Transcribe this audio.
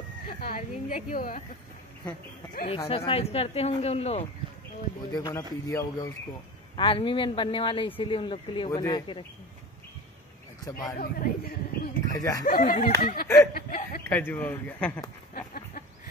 Army जाके हुआ। Exercise करते होंगे उन लोग। वो देखो ना, पीलिया हो गया उसको। आर्मी मैन बनने वाले, इसीलिए उन लोग के लिए बना के रखे। अच्छा, बाहर नहीं खजा खजुआ हो गया।